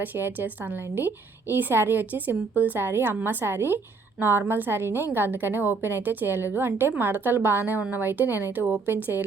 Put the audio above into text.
Share చేస్తానులేండి. ఈ శారీ వచ్చి simple sari, అమ్మ శారీ, నార్మల్ శారీనే. ఇంకా అందుకనే ఓపెన్ అయితే చేయలేదు. అంటే మడతలు బాగానే ఉన్నవైతే నేనైతే ఓపెన్ చేయలేదు.